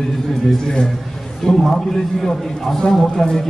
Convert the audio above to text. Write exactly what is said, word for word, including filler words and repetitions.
में भेजते हैं, तो महाविद्यालय जी का एक आशा होता है कि।